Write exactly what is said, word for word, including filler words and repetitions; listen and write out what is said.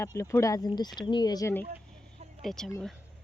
आपलं पुढं अजून दुसरं नियोजन आहे त्याच्यामुळं.